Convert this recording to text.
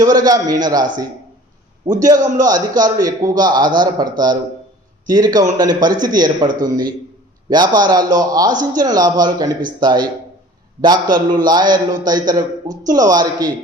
చివరగా మీనరాశి. ఉద్యోగంలో అధికారులు ఎక్కువగా ఆధారపడతారు. తీరిక ఉండని పరిస్థితి ఏర్పడుతుంది. వ్యాపారాల్లో ఆశించిన లాభాలు కనిపిస్తాయి. డాక్టర్లు, లాయర్లు తదితర వృత్తుల వారికి.